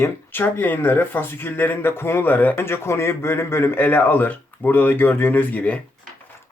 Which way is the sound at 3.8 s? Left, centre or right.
Left.